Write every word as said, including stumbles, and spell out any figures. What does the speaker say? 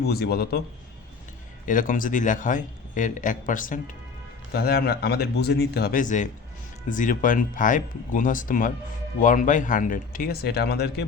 বুঝি বলো তো? এরকম যদি লেখা হয় এর এক পার্সেন্ট, তাহলে আমরা আমাদের বুঝে নিতে হবে যে zero point five গুণ হচ্ছে তোমার one by hundred, ঠিক আছে? এটা আমাদেরকে।